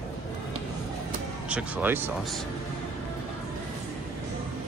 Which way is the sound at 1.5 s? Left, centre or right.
Centre.